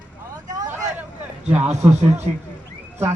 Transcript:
जे असोसिएटची.